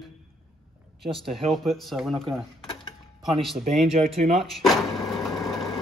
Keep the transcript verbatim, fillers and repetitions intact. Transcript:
Just to help it, so we're not gonna punish the banjo too much.